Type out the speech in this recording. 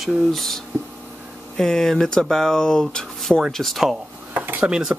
And it's about 4 inches tall. So I mean, it's a